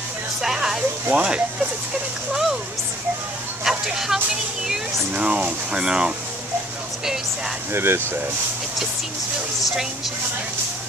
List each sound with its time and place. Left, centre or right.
0.4 s a sound: centre
1.1 s speech: right
3.6 s speech: centre
5.1 s speech: right
7.7 s speech: right